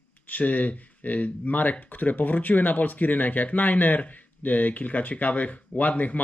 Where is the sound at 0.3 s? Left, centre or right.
Left.